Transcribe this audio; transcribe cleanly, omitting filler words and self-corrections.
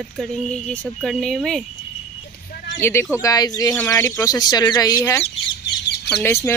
करेंगे ये सब करने में। ये देखो गाइस, ये हमारी प्रोसेस चल रही है। हमने इसमें।